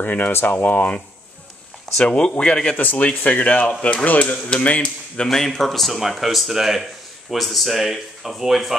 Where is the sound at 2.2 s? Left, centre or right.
Left.